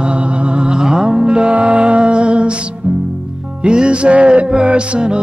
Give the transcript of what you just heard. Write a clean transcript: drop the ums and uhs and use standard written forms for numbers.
Ram Dass is a personal.